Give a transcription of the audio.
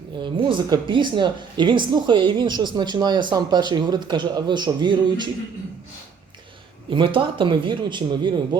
Музика, пісня, і він слухає, і він щось починає сам перший говорити, каже: "А ви що, віруючі?" І ми: "Та, ми віруючі, ми віруємо в Бога".